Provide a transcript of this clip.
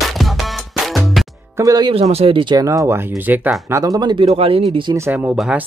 Kembali lagi bersama saya di channel Wahyu Zekta. Nah teman-teman, di video kali ini di sini saya mau bahas